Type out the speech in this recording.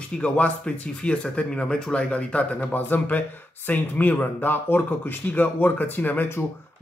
Câștigă oaspeții, fie se termină meciul la egalitate. Ne bazăm pe St. Mirren, da? Orică câștigă, orică ține meciul.